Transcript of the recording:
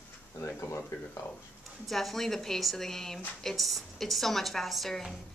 and then coming up here to college? Definitely the pace of the game. It's so much faster, and